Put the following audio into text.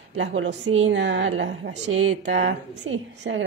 Las golosinas, las galletas, sí, se